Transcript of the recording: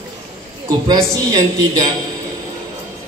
Koperasi yang tidak.